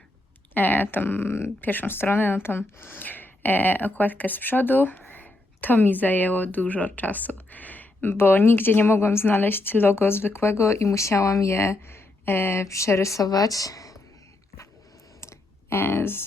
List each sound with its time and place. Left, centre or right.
0.5 s a woman's voice: left
8.0 s a woman's voice: left
12.6 s speech: left
15.2 s a sound: left
15.8 s a woman's voice: left